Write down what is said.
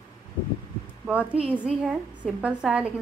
बहुत ही इजी है, सिंपल सा है, लेकिन।